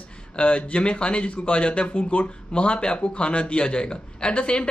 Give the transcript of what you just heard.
जमे खाने जिसको कहा जाता है, फूड कोर्ट, वहाँ पे आपको खाना दिया जाएगा। At the same